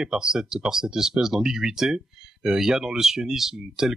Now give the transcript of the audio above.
Par cette espèce d'ambiguïté. Il y a dans le sionisme tel